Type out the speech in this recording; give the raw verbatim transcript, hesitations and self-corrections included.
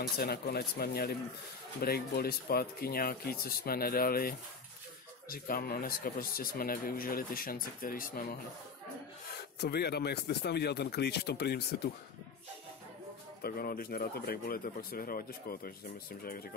Nakonec jsme měli breakbally zpátky nějaký, co jsme nedali. Říkám, no dneska prostě jsme nevyužili ty šance, které jsme mohli. Co vy, Adame, jak jste tam viděl ten klíč v tom prvním setu? Tak ono, když nedáte breakbally, tak pak se vyhrává těžko, takže si myslím, že jak říkal